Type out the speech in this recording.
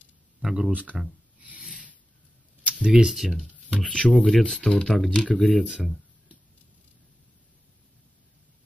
Нагрузка. 200. Ну с чего греться-то вот так, дико греться?